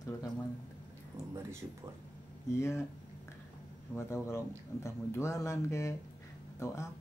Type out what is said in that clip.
Terutama Memberi support. Iya, siapa tahu kalau entah mau jualan kayak atau apa.